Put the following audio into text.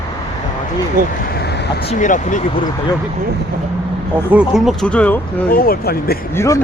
아주 아침이라 분위기 모르겠다. 여기 골목 조져요. 허허벌판인데. 이런.